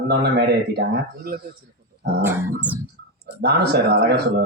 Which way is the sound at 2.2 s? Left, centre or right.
Centre.